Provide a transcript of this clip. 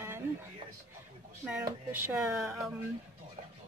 Meron po siya.